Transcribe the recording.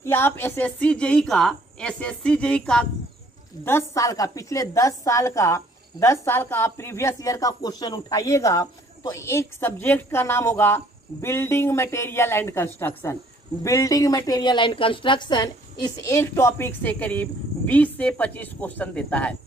कि आप SSC JE का 10 साल का, पिछले 10 साल का आप प्रीवियस ईयर का क्वेश्चन उठाइएगा तो एक सब्जेक्ट का नाम होगा building material and construction. Building material and construction इस एक टॉपिक से करीब 20 से 25 क्वेश्चन देता है।